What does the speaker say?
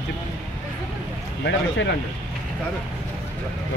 Madam ఇటు రండి.